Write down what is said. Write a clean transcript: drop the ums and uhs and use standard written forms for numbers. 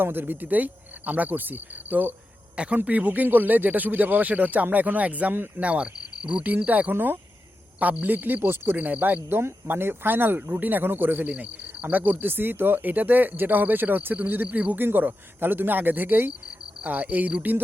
মতামতের ভিত্তিতেই আমরা করছি। তো এখন প্রি বুকিং করলে যেটা সুবিধা পাওয়া সেটা হচ্ছে আমরা এখনও এক্সাম নেওয়ার রুটিনটা এখনও পাবলিকলি পোস্ট করি নাই বা একদম মানে ফাইনাল রুটিন এখনও করে ফেলি নাই, আমরা করতেছি। তো এটাতে যেটা হবে সেটা হচ্ছে তুমি যদি প্রি বুকিং করো তাহলে তুমি আগে থেকেই এই রুটিন।